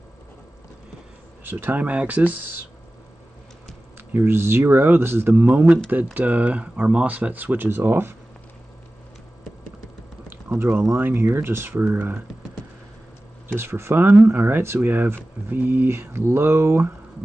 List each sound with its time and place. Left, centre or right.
1.4 s speech: right
1.9 s speech: right
4.1 s speech: right
10.5 s speech: right
13.6 s speech: right